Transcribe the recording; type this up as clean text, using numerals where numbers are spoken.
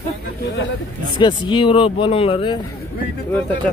Diskasi yevro balonlari o'rtacha.